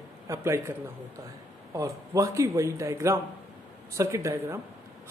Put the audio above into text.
Apply करना होता है और वह की वही diagram, circuit diagram.